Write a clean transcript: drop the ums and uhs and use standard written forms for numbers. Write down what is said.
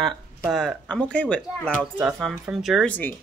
But I'm okay with loud stuff. I'm from Jersey.